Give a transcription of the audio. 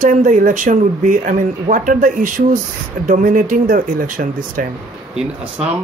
Time the election would be, I mean, what are the issues dominating the election this time? In Assam,